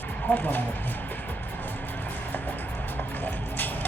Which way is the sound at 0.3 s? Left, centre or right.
Left.